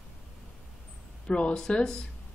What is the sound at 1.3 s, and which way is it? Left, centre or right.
Speech, left.